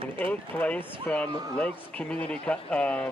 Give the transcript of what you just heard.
In eighth place from Lakes Community.